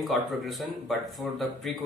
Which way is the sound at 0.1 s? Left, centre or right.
Centre.